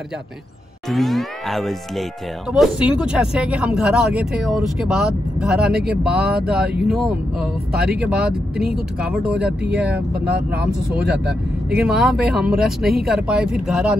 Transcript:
घर जाते हैं। 3 hours later. तो वो सीन कुछ ऐसे है कि हम घर आ गए थे और उसके बाद घर आने के बाद इफ्तारी के बाद इतनी को थकावट हो जाती है, बंदा आराम से सो जाता है, लेकिन वहाँ पे हम रेस्ट नहीं कर पाए। फिर घर आने।